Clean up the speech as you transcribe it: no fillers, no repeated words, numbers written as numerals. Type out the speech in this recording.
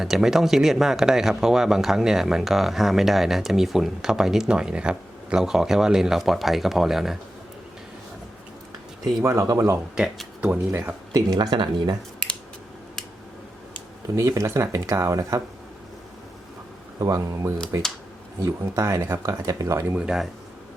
อาจจะไม่ต้องซีเรียสมากก็ได้ครับ เพราะว่าบางครั้งเนี่ยมันก็ห้ามไม่ได้นะ จะมีฝุ่นเข้าไปนิดหน่อยนะครับ เราขอแค่ว่าเลนส์เราปลอดภัยก็พอแล้วนะ ที่ว่าเราก็มาลองแกะตัวนี้เลยครับ ติดในลักษณะนี้นะ ตัวนี้จะเป็นลักษณะเป็นกาวนะครับ ระวังมือไปอยู่ข้างใต้นะครับ ก็อาจจะเป็นรอยนิ้วมือได้